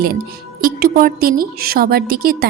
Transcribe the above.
একটু পর তিনি সবার দিকে।